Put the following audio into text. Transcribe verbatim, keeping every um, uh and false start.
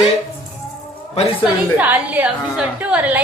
பரிசு பரிசு அள்ளு அப்படின்னு சொல்லிட்டு ஒரு.